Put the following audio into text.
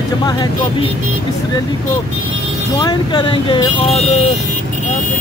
जमा है जो अभी इस रैली को ज्वाइन करेंगे। और।